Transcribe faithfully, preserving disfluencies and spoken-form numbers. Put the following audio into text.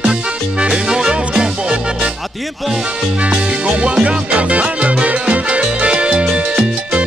En Horóscopo. A tiempo. Y con Juan Campos, anda para allá.